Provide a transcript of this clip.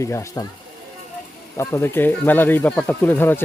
দিকে আসতাম। আপনাদেরকে মেলার এই ব্যাপারটা তুলে ধরার।